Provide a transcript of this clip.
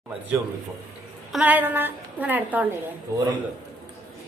മരിച്ചേ ഉള്ളൂ ഇപ്പോൾ. നമ്മളതിലൊന്ന് ഇങ്ങനെ എടുത്തോണ്ടില്ലേ? ചോറില്ല.